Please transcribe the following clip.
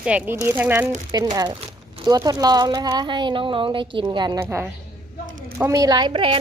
แจกดีๆ ทั้งนั้นเป็นตัวทดลองนะคะ ให้น้องๆได้กินกันนะคะ ก็มีหลายแบรนด์